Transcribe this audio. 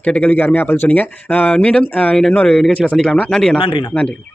கேட்ட கேள்விக்கு அருமையாக பதில் சொன்னீங்க. மீண்டும் இன்னொரு நிகழ்ச்சியில் சந்திக்கலாம்னா நன்றி அண்ணா. நன்றிண்ணா. நன்றி.